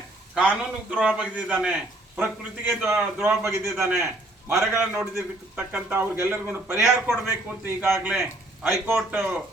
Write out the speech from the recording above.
ಕಾನೂನು ದ್ರೋಹ ಬಗೆದಿದ್ದಾನೆ, ಪ್ರಕೃತಿಗೆ ದ್ರೋಹ ಬಗೆದಿದ್ದಾನೆ. ಮರಗಳನ್ನು ನೋಡಿದಿರ್ತಕ್ಕಂಥ ಅವ್ರಿಗೆಲ್ಲರಿಗೂ ಪರಿಹಾರ ಕೊಡಬೇಕು ಅಂತ ಈಗಾಗಲೇ ಹೈಕೋರ್ಟ್.